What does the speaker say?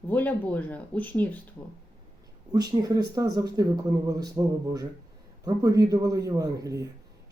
Воля Божа, учнівство. Учні Христа завжди виконували Слово Боже, проповідували Євангеліє.